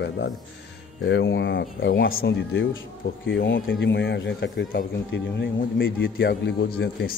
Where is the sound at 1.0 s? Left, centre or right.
Left.